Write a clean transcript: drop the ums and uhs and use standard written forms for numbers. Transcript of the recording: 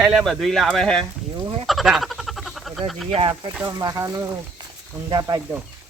એટલે બધું લાવે હે. એવું હે? તા. તો તો જઈએ આપણે તો મહાનું ઊંધા પાડી દઉં.